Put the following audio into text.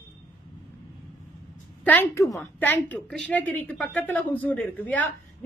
தேங்க்யூமா, thank you. கிருஷ்ணகிரிக்கு பக்கத்துல ஓசூர் இருக்கு.